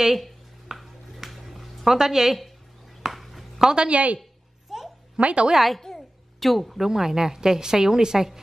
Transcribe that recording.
Gì? Con tên gì? Con tên gì? Mấy tuổi rồi? Chu, đúng rồi nè, chị say uống đi say.